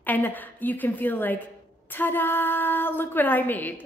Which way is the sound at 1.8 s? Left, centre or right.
Left.